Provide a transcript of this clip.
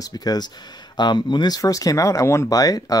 Because when this first came out, I wanted to buy it.